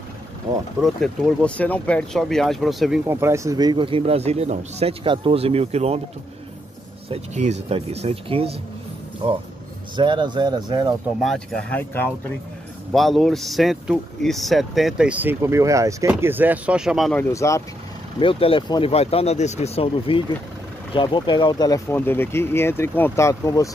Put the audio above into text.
Ó, protetor, você não perde sua viagem para você vir comprar esses veículos aqui em Brasília, não. 114 mil quilômetros, 115 tá aqui, 115, ó, 000 automática, High Country, valor 175 mil reais. Quem quiser, só chamar nós no zap. Meu telefone vai estar na descrição do vídeo. Já vou pegar o telefone dele aqui e entre em contato com você.